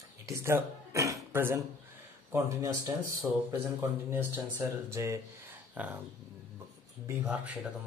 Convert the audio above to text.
It is the present continuous tense. So present continuous টেন্সের যে be verb, সেটা তোমরা।